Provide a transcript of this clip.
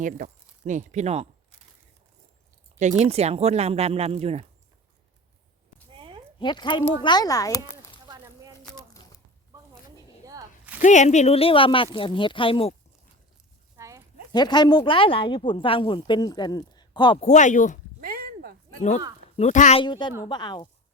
เห็ดดอก นี่พี่น้อง จะยินเสียงคนลำลำลำอยู่น่ะ เห็ดไข่มุกหลายหลาย คือเห็นพี่รู้เรียว่ามักเห็ดไข่มุก เห็ดไข่มุกหลายหลายอยู่ผุนฟังผุนเป็นกันครอบครัวอยู่ แม่นบ่ หนูทายอยู่แต่หนูบ่เอา